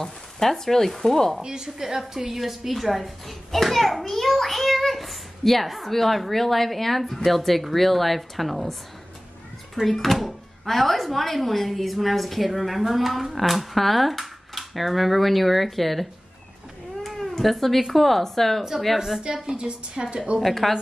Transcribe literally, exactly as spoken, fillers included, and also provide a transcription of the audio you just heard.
That's really cool. You just hook it up to a U S B drive. Is it real ants? Yes, we will have real live ants. They'll dig real live tunnels. It's pretty cool. I always wanted one of these when I was a kid, remember, Mom? Uh-huh. I remember when you were a kid. This will be cool. So, we have So first step, you just have to open a